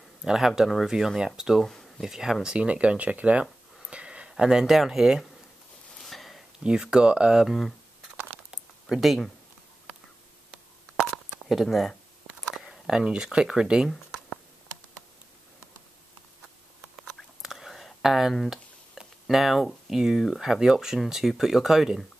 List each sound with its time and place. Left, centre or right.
0.2 s speech: centre
2.4 s speech: right
3.9 s a sound: right
4.4 s speech: centre
5.9 s sniff: centre
6.6 s speech: centre
7.4 s speech: centre
8.9 s speech: centre
11.4 s speech: centre
13.8 s a sound: centre
17.4 s a sound: centre
18.5 s speech: centre